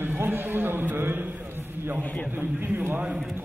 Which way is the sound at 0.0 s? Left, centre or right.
Right.